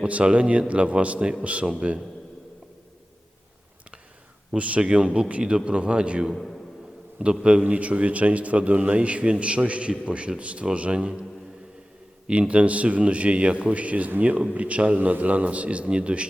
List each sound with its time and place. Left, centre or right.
0.0 s a man's voice: right
4.5 s a man's voice: right
6.3 s a man's voice: centre
7.4 s a man's voice: right
12.3 s a man's voice: right